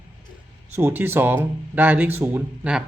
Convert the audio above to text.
สูตรที่ 2 ได้เลข0นะครับ